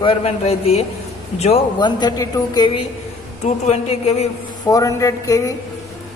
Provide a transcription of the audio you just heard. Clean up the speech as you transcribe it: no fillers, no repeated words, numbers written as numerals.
Requirement रहती है, जो 132 kV, 220 kV, 400 kV।